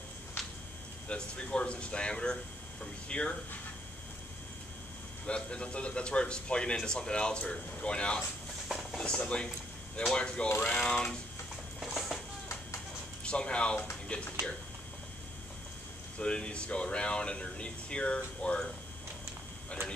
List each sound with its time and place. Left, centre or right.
1.0 s a man's voice: left
5.2 s a man's voice: centre
11.8 s a sound: centre
13.2 s a man's voice: centre
16.2 s a man's voice: centre